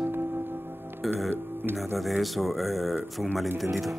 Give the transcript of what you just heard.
Nada de eso. Fue un malentendido.